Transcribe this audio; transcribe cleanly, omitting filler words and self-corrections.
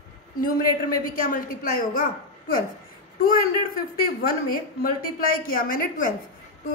Numerator में भी क्या मल्टीप्लाई होगा? 12। 251 में मल्टीप्लाई किया मैंने 12।